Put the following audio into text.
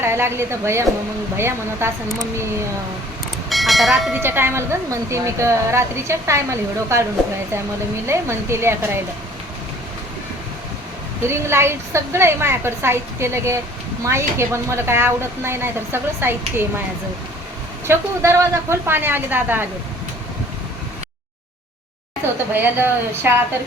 काढायला लागले तर भैया मग भैया म्हणत असन मम्मी आता रात्रीच्या टायमाला गंज म्हणते मी का रात्रीच्या टायमाला व्हिडिओ काढून ठेवायचा आहे मला. मी लय म्हणते लेकरायला. रिंग लाईट सगळं आहे माझ्याकडं साहित्य, लगे माईक आहे, पण मला काय आवडत नाही, नाही तर सगळं साहित्य आहे माझ्याजवळ. शकू, दरवाजा खोल, पाणी आले, दादा आले. होतं भैयाला शाळा तर.